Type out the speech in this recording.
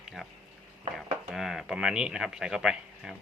นะครับ ประมาณนี้นะครับใส่เข้าไปนะครับ